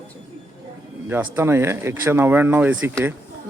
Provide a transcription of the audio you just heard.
जास्त नाही आहे, 199 ACK.